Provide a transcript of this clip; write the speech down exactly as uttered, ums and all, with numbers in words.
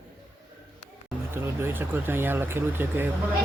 મિત્રો, જોઈ શકો છો, અહીંયા લખેલું છે કે.